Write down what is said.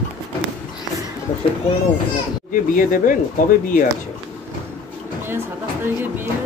ওটা সেট করে নাও। যে বিয়ে দেবেন, কবে বিয়ে আছে? 27 তারিখে বিয়ে।